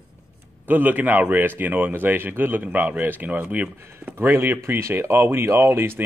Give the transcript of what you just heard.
Good looking out, Redskin organization. Good looking out, Redskin organization. We greatly appreciate all. We need all these things.